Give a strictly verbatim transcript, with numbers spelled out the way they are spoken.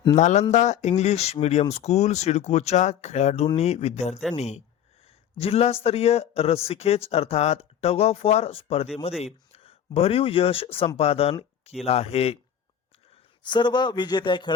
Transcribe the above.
Nalanda English medium school सिडकोच्या खेळाडूंनी, विद्यार्थ्यांनी जिल्हास्तरीय रस्सीखेच अर्थात tug of war स्पर्धेमध्ये भरीव यश संपादन केलं आहे. सर्व विजेत्या खेळाडू.